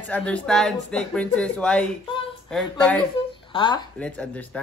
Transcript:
Let's understand Snake Princess why her tired. Ha? Let's understand.